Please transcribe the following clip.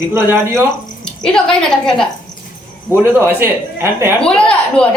દીકરો જાડિયો. એ તો કઈ નતા કહેતા. બોલે તો હશે હેડ હેડ. બોલો દોઢ.